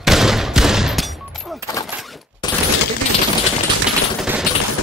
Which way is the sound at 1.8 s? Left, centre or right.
Centre.